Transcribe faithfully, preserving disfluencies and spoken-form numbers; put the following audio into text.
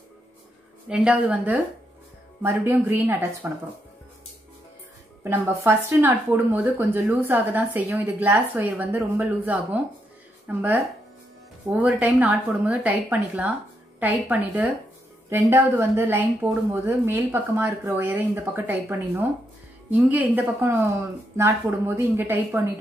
ரெண்டாவது வந்து மறுபடியும் க்ரீன் அட்டாச் பண்ண போகிறோம். இப்போ நம்ம ஃபஸ்ட்டு not போடும்போது கொஞ்சம் லூஸ் ஆக தான் செய்யும். இது கிளாஸ் ஒயர் வந்து ரொம்ப லூஸ் ஆகும். நம்ம ஒவ்வொரு டைம் not போடும்போது டைட் பண்ணிக்கலாம். டைட் பண்ணிவிட்டு ரெண்டாவது வந்து லைன் போடும்போது மேல் பக்கமாக இருக்கிற ஒயரை இந்த பக்கம் டைட் பண்ணிடணும். இங்கே இந்த பக்கம் நாட் போடும்போது இங்கே டைட் பண்ணிட்டு.